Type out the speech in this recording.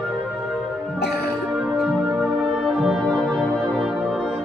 (no speech)